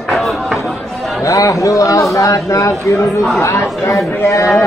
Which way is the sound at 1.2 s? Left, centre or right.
Left.